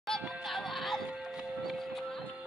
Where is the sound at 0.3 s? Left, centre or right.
Centre.